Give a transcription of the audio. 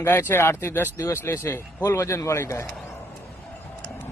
ગાય છે, 8થી 10 દિવસ લેશે, ફૂલ વજન વાળી ગાય.